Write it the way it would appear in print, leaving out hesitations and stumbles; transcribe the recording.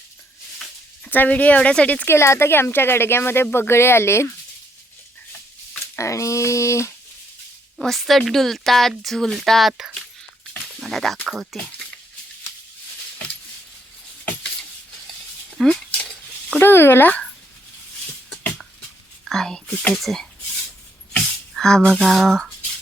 आजचा व्हिडिओ एवढ्यासाठीच केला होता की आमच्या गडग्यामध्ये बगळे आले आणि मस्त डुलतात झुलतात. मला दाखवते. हं? कुठं गेला आहे? तिथेच आहे. हा बघा.